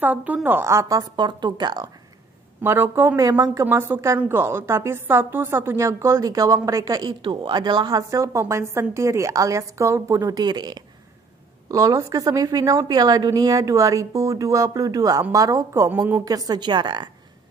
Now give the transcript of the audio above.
1-0 atas Portugal. Maroko memang kemasukan gol, tapi satu-satunya gol di gawang mereka itu adalah hasil pemain sendiri alias gol bunuh diri. Lolos ke semifinal Piala Dunia 2022, Maroko mengukir sejarah.